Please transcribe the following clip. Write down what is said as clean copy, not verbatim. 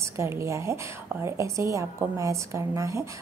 कर लिया है और ऐसे ही आपको मैश करना है।